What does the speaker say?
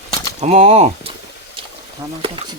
Amo.